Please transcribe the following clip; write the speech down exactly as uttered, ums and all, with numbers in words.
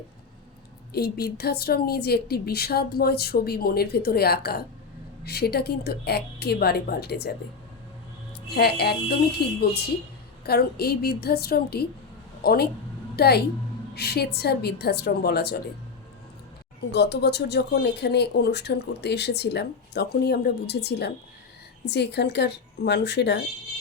এই বৃদ্ধাশ্রম নিয়ে যে একটি বিষাদময় ছবি মনের ভেতরে আঁকা, সেটা কিন্তু এক্কেবারে পাল্টে যাবে। হ্যাঁ, একদমই ঠিক বলছি, কারণ এই বৃদ্ধাশ্রমটি অনেকটাই স্বেচ্ছার বৃদ্ধাশ্রম বলা চলে। গত বছর যখন এখানে অনুষ্ঠান করতে এসেছিলাম, তখনই আমরা বুঝেছিলাম যে এখানকার মানুষেরা।